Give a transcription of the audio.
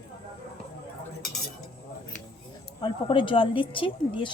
অল্প করে জল দিচ্ছি, দিয়ে।